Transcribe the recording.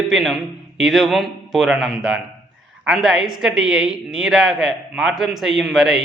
இருப்பினும் இதுவும் பூரணம்தான். அந்த ஐஸ் கட்டியை நீராக மாற்றம் செய்யும் வரை.